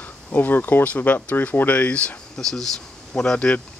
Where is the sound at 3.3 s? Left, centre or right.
Left.